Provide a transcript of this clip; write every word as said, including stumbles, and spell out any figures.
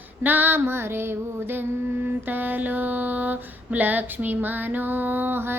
ನಾ ಮರೆಯುವುದೆಂತಲೋ ಲಕ್ಷ್ಮೀ ಮನೋಹರ.